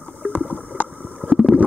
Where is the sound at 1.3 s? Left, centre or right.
Centre.